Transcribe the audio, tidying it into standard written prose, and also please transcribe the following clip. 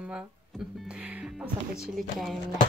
صافي هادشي اللي كاين.